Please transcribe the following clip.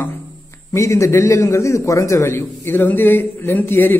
மீதி இந்த டெல் எல்ங்கிறது இது குறைஞ்ச வேல்யூ. இதில் வந்து லென்த் ஏறி.